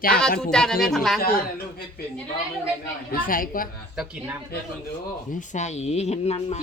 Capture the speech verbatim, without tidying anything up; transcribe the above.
จ้า อ่ะจูจ้านะแม่ทางล้างคุณ ลูกเฮ็ดเป็นอยู่บ่มือน้อย ไม่ใช่กว่า เจ้ากินน้ำ เฮ็ดมันดู ไม่ใช่เห็นนั่นมา